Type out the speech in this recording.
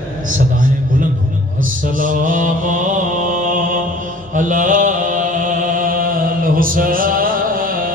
सदाएं बुलंद हों। अस्सलाम अला हुसैन।